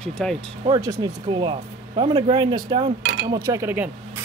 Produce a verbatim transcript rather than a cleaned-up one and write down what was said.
Tight, or it just needs to cool off. But I'm gonna grind this down and we'll check it again.